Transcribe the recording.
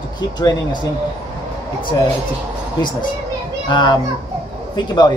To keep training, I think it's a business. Think about it.